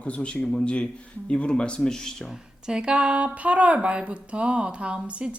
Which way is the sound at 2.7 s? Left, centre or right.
Centre.